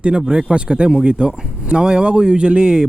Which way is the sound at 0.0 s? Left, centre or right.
Right.